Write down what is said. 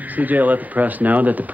CJ let the press know that the